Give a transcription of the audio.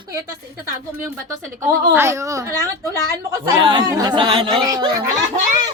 Kuya, tapos itatago mo yung bato sa likod ng Oo. Ay, oo. Kailangan hulaan mo kung saan. Hulaan kung nasaan, oh.